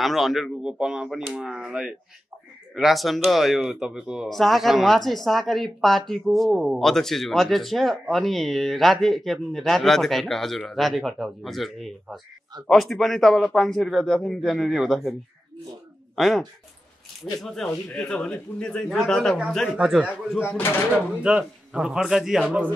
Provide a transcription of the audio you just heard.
हाम्रो 100 ग्रुपको पलमा पनि उहाँलाई रासन र यो तपाईँको सहकारी, उहाँ चाहिँ सहकारी पार्टीको अध्यक्ष अनि राधे खड्का, हजुर राधे खड्का हजुर। ए हजुर। अस्ति पनि तपाईँलाई 500 रुपियाँ दिएको थिएँ नि त्यहाँनिर हुँदाखेरि, होइन? यसमा चाहिँ हजुर के छ भने पुण्य चाहिँ जो दाता हुनुहुन्छ नि, हजुर, जो पुण्य दाता हुनुहुन्छ हाम्रो खड्काजी, हाम्रो।